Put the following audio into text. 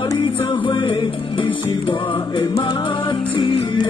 你做伙，你是我的麻吉。